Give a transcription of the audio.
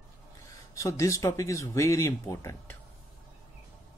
So this topic is very important.